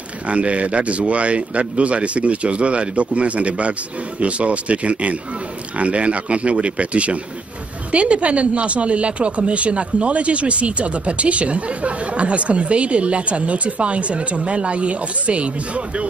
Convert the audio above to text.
And that is why those are the signatures, those are the documents and the bags you saw us taking in, and then accompanied with a petition. The Independent National Electoral Commission acknowledges receipt of the petition and has conveyed a letter notifying Senator Melaye of same.